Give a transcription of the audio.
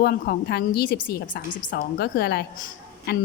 ร่วมของทั้ง 24 กับ 32 ก็คืออะไร อัน